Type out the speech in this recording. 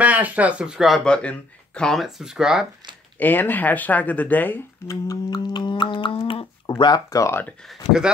Smash that subscribe button, comment, subscribe, and hashtag of the day, Rap God. Because